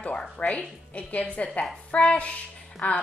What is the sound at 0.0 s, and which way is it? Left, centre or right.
A woman's voice, left.